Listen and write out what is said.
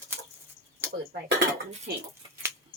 เปิดไว้ข้าวมันแห้ง